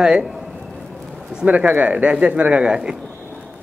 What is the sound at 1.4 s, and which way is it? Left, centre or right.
Speech, right.